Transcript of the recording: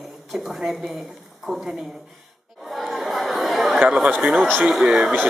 Che potrebbe contenere. Carlo Pasquinucci, vice